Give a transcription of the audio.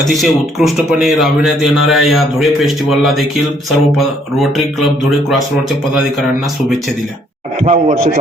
अतिशय उत्कृष्टपणे राबविण्यात येणाऱ्या या धुळे फेस्टिवलला देखील सर्व rotary club Dhule cross रोडच्या पदाधिकाऱ्यांना शुभेच्छा दिल्या. 18 वर्ष.